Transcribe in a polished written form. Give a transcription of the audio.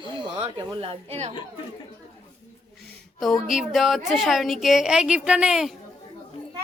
কেমন লাগছে। তো গিফট দেওয়া হচ্ছে সায়নীকে। এই গিফটটা নে।